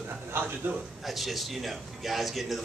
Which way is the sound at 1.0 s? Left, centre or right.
Centre.